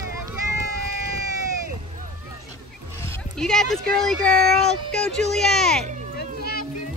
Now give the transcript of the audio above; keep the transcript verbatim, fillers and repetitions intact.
You got this, girly girl. Go, Juliet.